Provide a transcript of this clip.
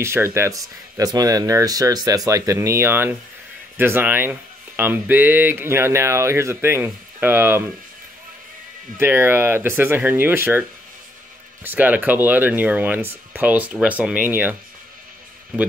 T-shirt. That's one of the nerd shirts that's like the neon design. I'm big, you know. Now here's the thing. This isn't her newest shirt. She's got a couple other newer ones post WrestleMania with